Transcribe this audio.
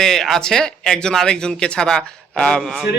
আছে, একজন আরেকজনকে ছাড়া।